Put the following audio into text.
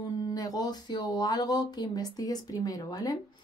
negocio o algo, que investigues primero, ¿vale?